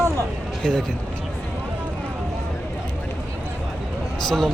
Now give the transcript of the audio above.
এই দেখেন।